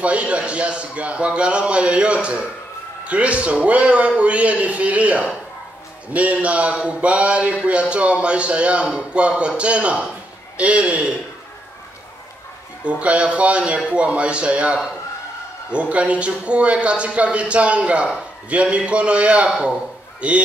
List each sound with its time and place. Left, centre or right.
0.0 s a man's voice: centre
6.3 s a man's voice: centre
12.8 s a man's voice: centre